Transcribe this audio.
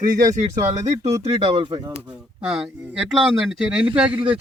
క్రీజా seeds వాళ్ళది 2355. 55. ఎట్లా ఉందండి చేను? ఎన్ని ప్యాకెట్లు?